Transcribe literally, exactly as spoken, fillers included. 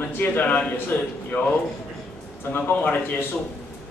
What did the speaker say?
我们接着呢，也是由整个功法的结束。